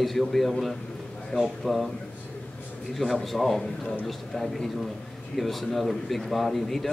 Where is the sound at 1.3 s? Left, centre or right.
Left.